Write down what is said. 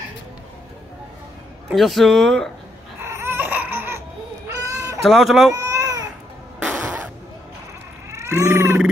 यसु चलाओ चलाओ।